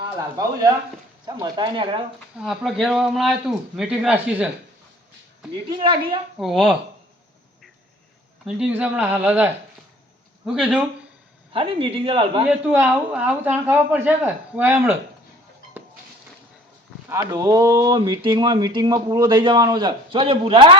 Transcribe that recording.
આ લાલભાઉ છે શા મતાય ને આગળ? આપણો ઘેર હમણાં આય તું, મીટિંગ રાખી છે. મીટિંગ રાખી છે? ઓહો, મીટિંગ છે હમણાં હાલ જ આય. શું કીધું? હાની મીટિંગ છે લાલભા? એ તું આવું આવું તાણ ખાવા પડશે કે વાય હમણાં. આ ડો મીટિંગમાં પૂરો થઈ જવાનો છે. શું છે ભૂરા?